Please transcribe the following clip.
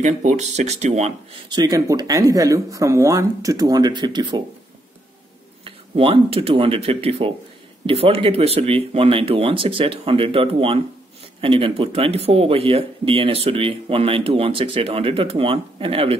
You can put 61. So you can put any value from 1 to 254. 1 to 254. Default gateway should be 192.168.100.1, and you can put 24 over here. DNS should be 192.168.100.1, and everything.